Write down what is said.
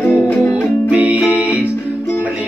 Bis.